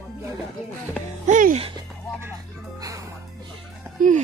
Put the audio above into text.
Hei.